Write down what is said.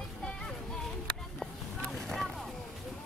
Pracovní krok vpravo.